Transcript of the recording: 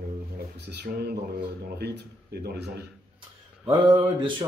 Dans la possession, dans le rythme et dans les envies. Ouais, bien sûr.